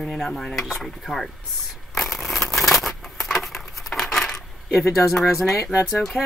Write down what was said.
Not mine, I just read the cards. If it doesn't resonate, that's okay.